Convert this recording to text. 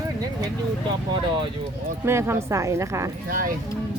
ยังเห็นอยู่จอพอดออยู่ แม่คำใสนะคะ ใช่